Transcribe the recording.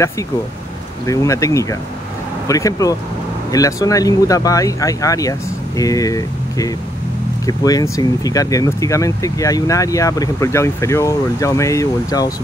Gráfico de una técnica. Por ejemplo, en la zona de Lingutapay hay áreas que pueden significar diagnósticamente que hay un área, por ejemplo, el yao inferior o el yao medio o el yao